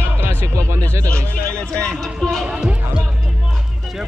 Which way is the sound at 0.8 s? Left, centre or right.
Left.